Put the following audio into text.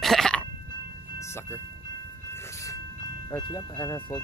Sucker. Alright, so we got the NS.